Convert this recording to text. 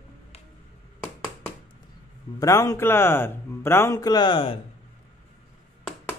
Brown color, brown color.